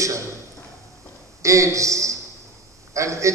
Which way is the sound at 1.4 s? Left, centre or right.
Right.